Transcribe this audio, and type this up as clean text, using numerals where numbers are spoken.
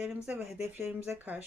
Ve hedeflerimize karşı.